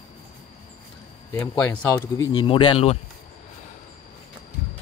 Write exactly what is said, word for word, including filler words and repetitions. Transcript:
Để em quay đằng sau cho quý vị nhìn model luôn.